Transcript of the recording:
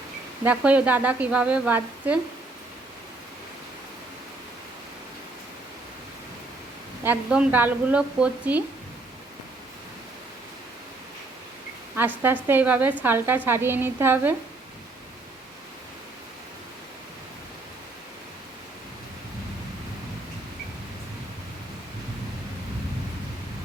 দেখো এই দাদা কীভাবে বাঁধছে, একদম ডালগুলো কচি। আস্তে আস্তে এইভাবে ছালটা ছাড়িয়ে নিতে হবে।